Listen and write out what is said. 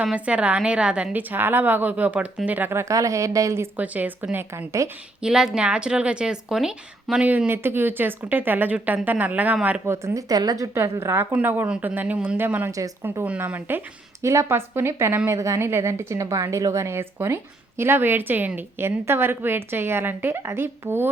సమస్య రానే రాదండి. చాలా బాగా ఉపయోగపడుతుంది. రకరకాల హెయిర్ డైలు తీసుకొచ్చి చేసుకునే కంటే ఇలా న్యాచురల్గా చేసుకొని మనం నెత్తికి యూజ్ చేసుకుంటే తెల్ల జుట్టు అంతా నల్లగా మారిపోతుంది. తెల్ల జుట్టు అసలు రాకుండా కూడా ఉంటుందండి. ముందే మనం చేసుకుంటూ ఉన్నామంటే ఇలా పసుపుని పెనం మీద కానీ లేదంటే చిన్న బాండీలో కానీ వేసుకొని ఇలా వేడి చేయండి. ఎంతవరకు వేడి చేయాలంటే అది.